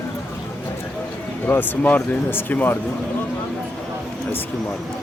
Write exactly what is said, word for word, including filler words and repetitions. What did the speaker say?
Burası Mardin, eski Mardin. Eski Mardin.